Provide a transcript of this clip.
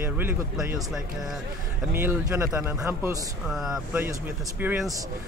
Really good players like Emil, Jonathan and Hampus, players with experience.